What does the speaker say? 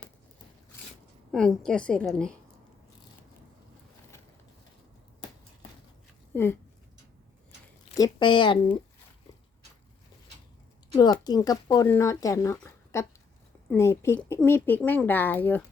จะเสร็จแล้วนี่ เก็บไปอัน ลวกกินกับป่นเนาะจ้ะเนาะกับ นี่พริกมีพริกแมงดาอยู่